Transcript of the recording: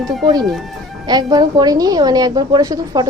কিন্তু পরিনি, একবারও পরিনি, মানে একবার পরে শুধু ফটো।